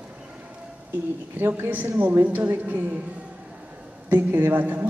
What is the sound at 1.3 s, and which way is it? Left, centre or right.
A man's voice, right.